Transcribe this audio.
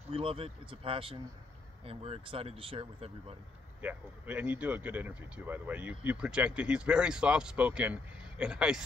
We love it. It's a passion, and we're excited to share it with everybody. Yeah, and you do a good interview too, by the way. You projected. He's very soft-spoken, and I